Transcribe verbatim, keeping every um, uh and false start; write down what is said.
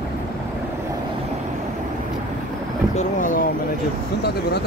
Să rămână, doamna manager. Sunt adevărate.